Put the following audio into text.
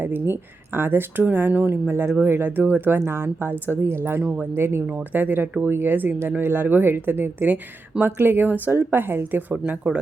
ಇದ್ದೀನಿ. ಆದಷ್ಟು ನಾನು ನಿಮ್ಮೆಲ್ಲರಿಗೂ ಹೇಳೋದು ಅಥವಾ ನಾನು ಪಾಲಿಸೋದು ಎಲ್ಲನೂ ಒಂದೇ. ನೀವು ನೋಡ್ತಾ ಇದ್ದೀರಾ, 2 ಇಯರ್ಸಿಂದನೂ ಎಲ್ಲರಿಗೂ ಹೇಳ್ತಾನೆ ಇರ್ತೀನಿ, ಮಕ್ಕಳಿಗೆ ಒಂದು ಸ್ವಲ್ಪ ಹೆಲ್ತಿ ಫುಡ್ನ ಕೊಡೋದು.